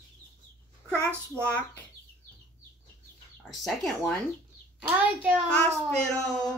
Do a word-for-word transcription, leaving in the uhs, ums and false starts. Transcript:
Crosswalk. Our second one. Hospital. Hospital.